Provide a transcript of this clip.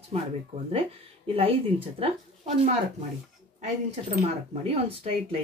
ಮಾಡಬೇಕು ಅಂದರೆ ಇಲ್ಲಿ 5 ಇಂಚ್ ಹತ್ರ ಒಂದು ಮಾರ್ಕ್ ಮಾಡಿ, 5 ಇಂಚ್ ಹತ್ರ ಮಾರ್ಕ್ ಮಾಡಿ ಒಂದು ಸ್ಟ್ರೈಟ್ ಲೈನ್.